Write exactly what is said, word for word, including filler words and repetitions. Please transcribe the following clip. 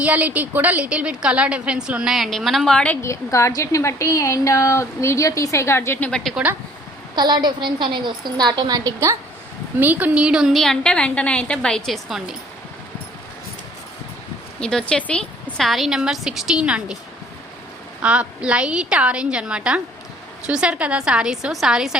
Reality కూడా little bit colour డిఫరెన్స్లు ఉన్నాయండి. మనం వాడే గాడ్జెట్ని బట్టి అండ్ వీడియో తీసే గాడ్జెట్ని బట్టి కూడా కలర్ డిఫరెన్స్ అనేది వస్తుంది ఆటోమేటిక్గా. మీకు నీడ్ ఉంది అంటే వెంటనే అయితే బై చేసుకోండి. ఇది వచ్చేసి శారీ నెంబర్ సిక్స్టీన్ అండి. లైట్ ఆరెంజ్ అనమాట. చూసారు కదా శారీస్ శారీస్.